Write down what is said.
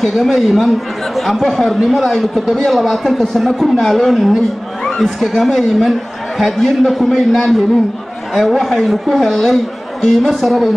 Iskagama iman amba xornimada aynu 27-ka sanno ku naaloonanay iskagama iman, hadiyadna kumaynaan helin ee waxaynu ku hellay qiimo sare baynu.